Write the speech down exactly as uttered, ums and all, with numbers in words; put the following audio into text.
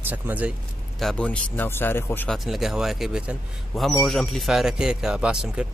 چەکمەجەی تا بۆ ناو سارەی خۆشخاتن لەگە هەوایەکەی بێتن و هەمەوەش amplifier ەکەیە کە باسم کرد.